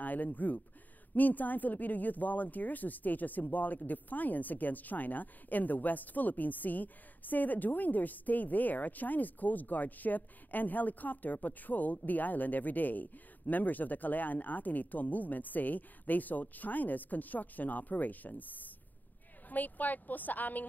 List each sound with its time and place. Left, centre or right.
0.0 s speech: left